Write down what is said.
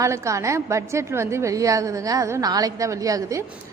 நாளுக்கான பட்ஜெட் வந்து வெளியாகுதுங்க. அதுவும் நாளைக்கு தான் வெளியாகுது.